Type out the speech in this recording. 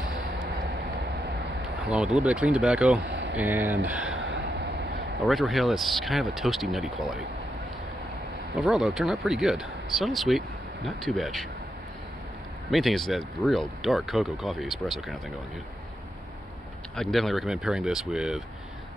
Along with a little bit of clean tobacco and a retrohale that's kind of a toasty, nutty quality. Overall, though, it turned out pretty good. Subtle sweet, not too bad. Main thing is that real dark cocoa, coffee, espresso kind of thing going. I can definitely recommend pairing this with